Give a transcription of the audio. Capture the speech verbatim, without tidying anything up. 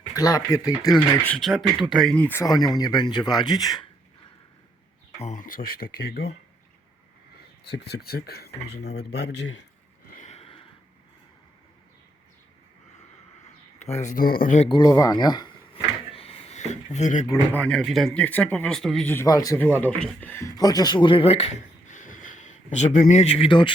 Klapie tej tylnej przyczepy. Tutaj nic o nią nie będzie wadzić. O, coś takiego. Cyk, cyk, cyk. Może nawet bardziej. To jest do regulowania. Wyregulowania ewidentnie. Chcę po prostu widzieć walce wyładowcze. Chociaż urywek, żeby mieć widoczny.